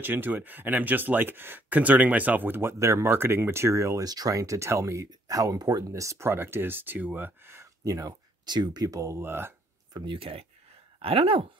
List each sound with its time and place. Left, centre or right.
0.0 s speech: right
4.0 s speech: right
7.8 s speech: right
8.5 s speech: right
9.2 s speech: right
9.9 s speech: right